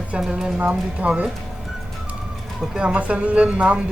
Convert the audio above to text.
চ্যানেলের নাম দিতে হবে। ওকে, আমার চ্যানেলের নাম।